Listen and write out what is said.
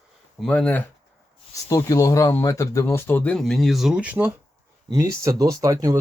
У мене 100 кг, метр 91, мені зручно, місця достатньо.